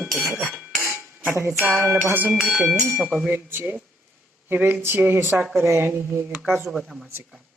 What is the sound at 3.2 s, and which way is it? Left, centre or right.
Speech, right.